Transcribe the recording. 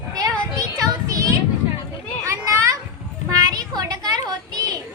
ते होती चौथी अन भारी खोडकर होती.